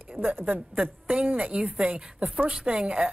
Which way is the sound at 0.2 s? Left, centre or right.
Right.